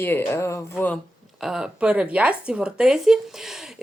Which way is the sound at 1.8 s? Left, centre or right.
Right.